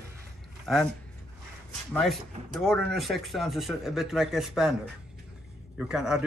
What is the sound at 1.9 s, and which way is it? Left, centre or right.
Speech, centre.